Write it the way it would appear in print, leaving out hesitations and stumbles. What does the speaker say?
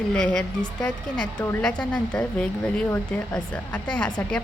Layer दिसत आहेत की नाही, तोडल्याच्या नंतर वेगवेगळी होते असं. आता ह्यासाठी.